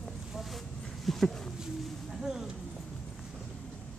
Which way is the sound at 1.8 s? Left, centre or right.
Centre.